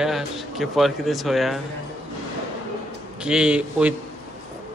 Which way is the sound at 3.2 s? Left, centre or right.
Centre.